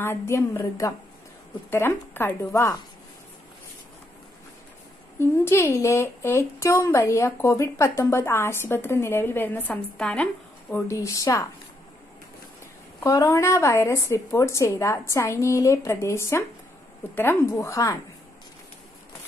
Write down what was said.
ആദ്യ മൃഗം? ഉത്തരം കടുവ. ഇന്ത്യയിലെ ഏറ്റവും വലിയ കോവിഡ്-19 ആശുപത്രി നിലവിൽ വരുന്ന സംസ്ഥാനം ഒഡീഷ. Corona virus report ചെയ്ത ചൈനയിലെ പ്രദേശം? ഉത്തരം വുഹാൻ.